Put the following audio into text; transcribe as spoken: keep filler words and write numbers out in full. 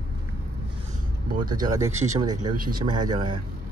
बहुत जगह देख, शीशे में देख ले, शीशे में है जगह है।